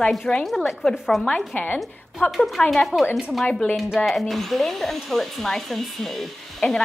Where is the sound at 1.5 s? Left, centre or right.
Left.